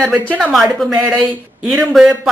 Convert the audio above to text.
வச்சு நம்ம அடுப்பு மேடை, இரும்பு,